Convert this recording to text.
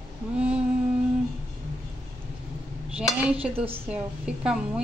Gente do céu, fica muito.